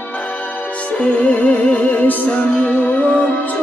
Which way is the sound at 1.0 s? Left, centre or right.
Left.